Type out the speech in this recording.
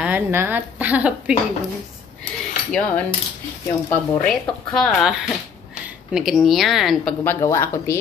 Na toppings. Yon, yung paborito ko. Na ganyan, pag gumagawa ako dito.